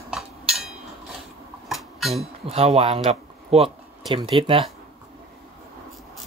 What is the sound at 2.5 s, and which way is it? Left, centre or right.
Speech, right.